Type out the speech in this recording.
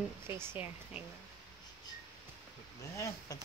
Face here. Like that.